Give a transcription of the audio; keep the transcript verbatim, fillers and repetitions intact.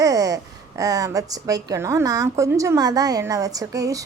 வச்சு வைக்கணும். நான் கொஞ்சமாக தான் எண்ணெய் வச்சுருக்கேன். யூஸ்.